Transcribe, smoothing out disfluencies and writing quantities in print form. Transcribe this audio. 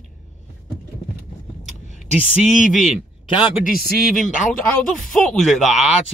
Deceiving. Can't be deceiving. How the fuck was it that hard to